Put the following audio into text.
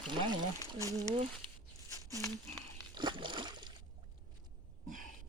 ขึ้นมานี่ไหม โอ้